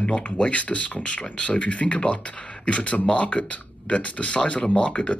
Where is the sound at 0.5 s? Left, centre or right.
Left.